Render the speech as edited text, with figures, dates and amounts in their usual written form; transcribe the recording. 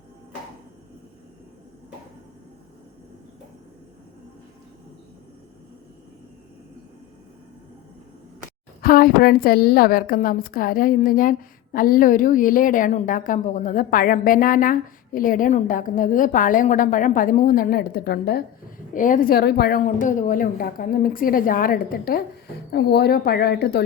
Hi friends, എല്ലാവർക്കും നമസ്കാരം. ഇന്ന് ഞാൻ നല്ലൊരു ഇലയുടെയാണ് ഉണ്ടാക്കാൻ പോകുന്നത്. പഴം ബനാന ഇലയുടെയാണ് ഉണ്ടാക്കുന്നത്. പാളയംകുടം പഴം 13 എണ്ണം എടുത്തിട്ടുണ്ട്. ഏത് ചെറിയ പഴം കൊണ്ടും ഇതുപോലെ ഉണ്ടാക്കാം. മിക്സിയുടെ ജാറെടുത്തിട്ട് നമുക്ക് ഓരോ പഴമായിട്ട് തൊലി.